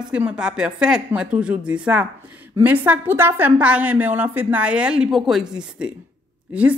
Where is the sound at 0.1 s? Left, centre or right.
Centre.